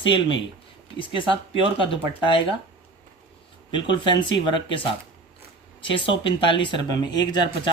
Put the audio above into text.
Cell में ही। इसके साथ प्योर का दुपट्टा आएगा, बिल्कुल फैंसी वर्क के साथ, 645 रुपए में, 1050।